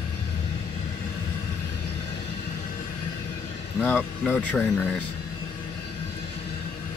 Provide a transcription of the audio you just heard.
No, no train race.